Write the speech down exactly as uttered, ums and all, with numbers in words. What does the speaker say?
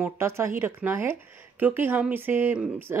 मोटा सा ही रखना है, क्योंकि हम इसे।